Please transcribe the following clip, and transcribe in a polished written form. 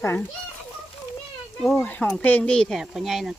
ค่ะ โอ้ย ฮ้องเพลงดีแท้พ่อใหญ่นั่น